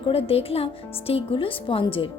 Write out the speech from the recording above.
করে দেখলাম স্টিকগুলো স্পঞ্জের।